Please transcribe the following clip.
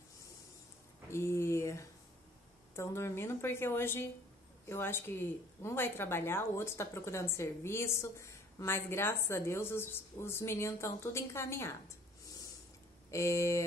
E estão dormindo porque hoje eu acho que um vai trabalhar, o outro tá procurando serviço, mas graças a Deus os meninos estão tudo encaminhado.